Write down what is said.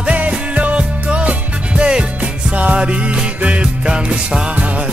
De loco, descansar y descansar.